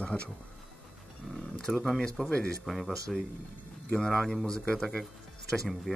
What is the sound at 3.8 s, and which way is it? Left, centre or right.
Speech, centre.